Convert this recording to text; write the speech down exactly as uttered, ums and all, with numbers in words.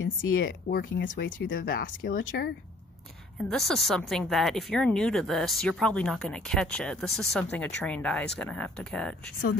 Can see it working its way through the vasculature. And this is something that if you're new to this, you're probably not gonna catch it. This is something a trained eye is gonna have to catch. So.